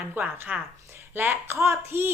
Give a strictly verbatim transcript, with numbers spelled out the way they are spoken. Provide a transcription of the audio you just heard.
กว่าค่ะ และข้อที่